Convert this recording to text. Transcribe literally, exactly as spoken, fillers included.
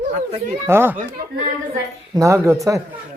हा, नागच आहे.